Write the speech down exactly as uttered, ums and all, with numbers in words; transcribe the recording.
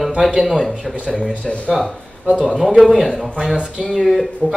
体験農園を企画したり運営したりとか、あとは農業分野でのファイナンス、金融、お金。